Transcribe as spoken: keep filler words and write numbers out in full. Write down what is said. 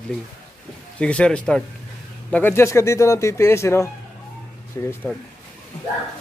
Sige sir, start. Nag-adjust ka dito ng T P S, you know? Sige, start.